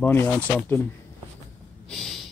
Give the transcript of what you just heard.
Money on something.